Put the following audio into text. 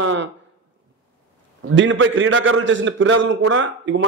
దీనిపై క్రీడాకారులు చేసిన ఫిర్యాదులను కూడా.